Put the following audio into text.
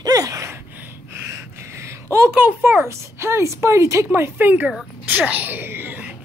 I'll go first. Hey, Spidey, take my finger.